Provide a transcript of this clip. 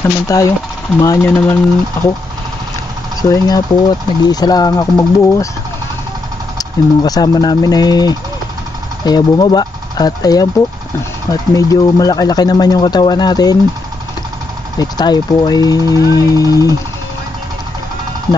Naman tayo. Samahan nyo naman ako. So ayun nga po, at nag-iisa lang ako magbuhos. Yung mga kasama namin ay bumaba. At ayan po, at medyo malaki-laki naman yung katawan natin. At tayo po ay